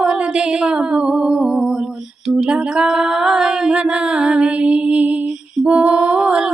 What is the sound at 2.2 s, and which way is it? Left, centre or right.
Female singing, centre.